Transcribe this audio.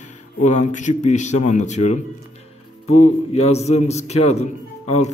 olan küçük bir işlem anlatıyorum. Bu yazdığımız kağıdın altına